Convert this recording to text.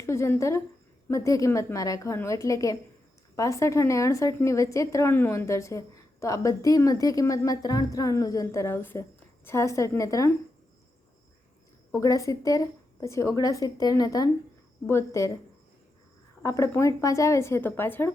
એટલું જ અંતર મધ્ય કિંમતમાં રાખવાનું. એટલે કે 65 અને 68ની વચ્ચે 3નું અંતર છે, તો આ બધી મધ્ય કિંમતમાં 3 3નું જ અંતર આવશે. 66 ને 3 69, પછી 69 ને 3 72. આપણે 0.5 આવે છે તો પાછળ.